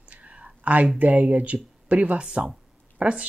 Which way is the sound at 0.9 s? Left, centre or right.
Right.